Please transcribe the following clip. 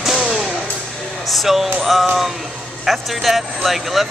Oh. So after that, like 11.